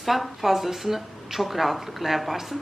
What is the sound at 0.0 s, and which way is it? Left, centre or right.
Speech, centre.